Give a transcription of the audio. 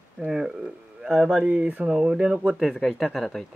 あまりその売れ残ったやつがいたからといって。